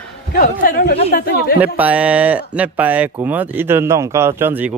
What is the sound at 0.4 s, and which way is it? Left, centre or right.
Speech, left.